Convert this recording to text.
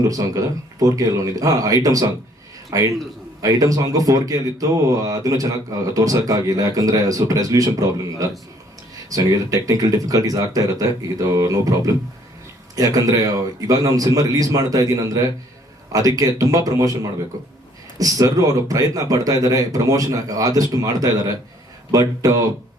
Song ಅದ 4K ಅಲ್ಲಿ. ಹಾಂ, item song 4K ಇತ್ತು. ಅದನ್ನು ಚೆನ್ನಾಗಿ ತೋರ್ಸೋಕ್ಕಾಗಿಲ್ಲ, ಯಾಕಂದ್ರೆ ಸ್ವಲ್ಪ ರೆಸಲ್ಯೂಷನ್ ಪ್ರಾಬ್ಲಮ್ ಇಂದ. ಸೊ ನಿಮಗೆ ಟೆಕ್ನಿಕಲ್ ಡಿಫಿಕಲ್ಟೀಸ್ ಆಗ್ತಾ ಇರುತ್ತೆ, ಇದು ನೋ ಪ್ರಾಬ್ಲಮ್. ಯಾಕಂದ್ರೆ ಇವಾಗ ನಾನು ಸಿನಿಮಾ ರಿಲೀಸ್ ಮಾಡ್ತಾ ಇದ್ದೀನಿ ಅಂದ್ರೆ ಅದಕ್ಕೆ ತುಂಬಾ ಪ್ರಮೋಷನ್ ಮಾಡಬೇಕು. ಸರ್ ಅವರು ಪ್ರಯತ್ನ ಪಡ್ತಾ ಇದ್ದಾರೆ, ಪ್ರಮೋಷನ್ ಆದಷ್ಟು ಮಾಡ್ತಾ ಇದ್ದಾರೆ, ಬಟ್.